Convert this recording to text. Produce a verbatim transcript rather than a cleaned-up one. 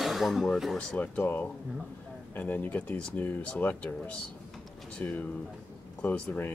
one word or select all, Mm-hmm. and then you get these new selectors to close the range.